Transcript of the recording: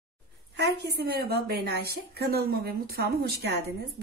Herkese merhaba, ben Ayşe. Kanalıma ve mutfağıma hoş geldiniz.